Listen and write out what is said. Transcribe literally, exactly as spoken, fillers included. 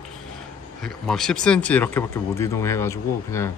막 십 센티미터 이렇게밖에 못 이동해가지고 그냥.